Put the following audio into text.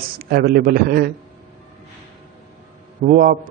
Available हैं, वो आप।